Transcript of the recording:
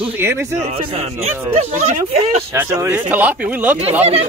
Whose end is it? No, it's not no fish. That's what it is. Tilapia. We love tilapia.